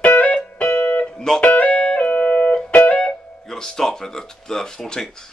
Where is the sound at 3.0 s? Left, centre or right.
Centre.